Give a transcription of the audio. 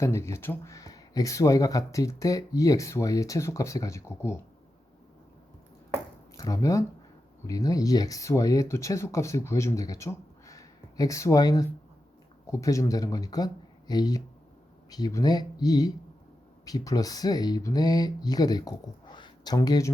얘기겠죠. xy가 같을 때 이 xy의 최소값을 가질 거고, 그러면 우리는 이 xy의 또 최소값을 구해주면 되겠죠. xy는 곱해주면 되는 거니까 a b분의 2 b 플러스 a분의 2가 될 거고, 전개해주면.